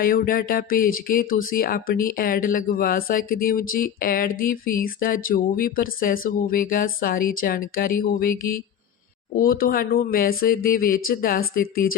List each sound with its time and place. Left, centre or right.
0.0 s speech: left